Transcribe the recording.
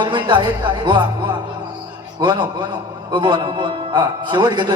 2 मिनिटं आहेत. गोवा गोवानो ओ गोवानो, हा शेवट घेतो.